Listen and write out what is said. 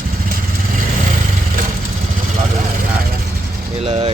รอดูนะ นี่เลย